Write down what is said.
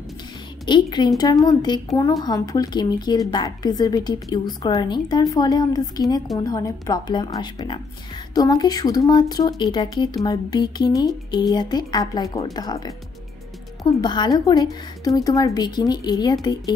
এই ক্রিমটার মধ্যে কোনো harmful chemical, bad preservative use করা নেই, তার ফলে আমাদের স্কিনে কোনো ধরনের প্রবলেম আসবে না। তোমাকে শুধুমাত্র এটাকে তোমার বিকিনি এরিয়াতে অ্যাপ্লাই করতে হবে। খুব ভালো করে তুমি তোমার বিকিনি এরিয়াতে এই